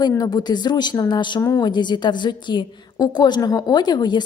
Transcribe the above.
Повинно бути зручно в нашому одязі та взутті. У кожного одягу є.